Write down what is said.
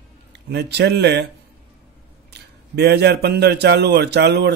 અને છેલ્લે 2015 ચાલુ વર્ષ, ચાલુ વર્ષ.